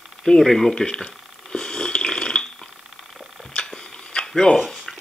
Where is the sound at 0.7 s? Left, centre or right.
Centre.